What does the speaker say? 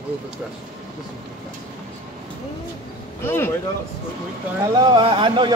Who's the best? This is the best. Wait up, wait. Hello, I know.